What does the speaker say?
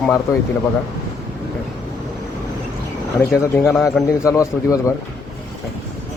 मारतोय तिला बघा. आणि त्याचा धिंगाणा कंटिन्यू चालू असतो दिवसभर.